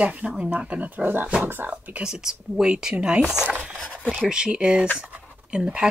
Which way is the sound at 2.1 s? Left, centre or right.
Centre.